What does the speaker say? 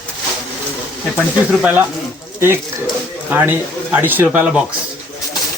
हे 25 रुपयाला एक आणि 250 रुपयाला बॉक्स.